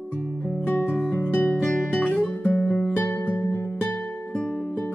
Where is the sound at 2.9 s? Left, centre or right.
Left.